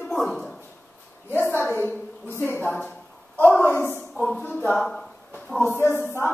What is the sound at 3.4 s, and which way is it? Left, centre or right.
Speech, left.